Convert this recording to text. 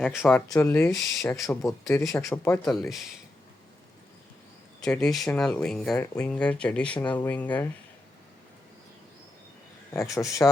148, 132, 145। Traditional winger, winger, traditional winger. 107।